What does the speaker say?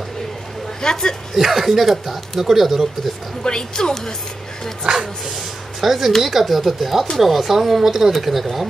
不発。いや、いなかった。残りはドロップですか。もうこれいつも不発します。サイズ2以下ってだってアトラは3を持ってこなきゃいけないから、あん。